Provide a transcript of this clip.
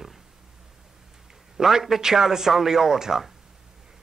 Like the chalice on the altar.